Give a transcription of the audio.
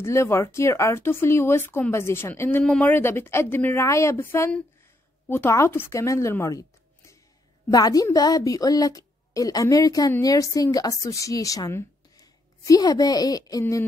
Deliver care artfully with compassion، ان الممرضة بتقدم الرعاية بفن وتعاطف كمان للمريض. بعدين بقى بيقولك ال American Nursing Association فيها بقى إيه؟ ان.